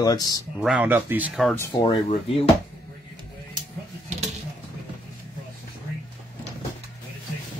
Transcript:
Let's round up these cards for a review.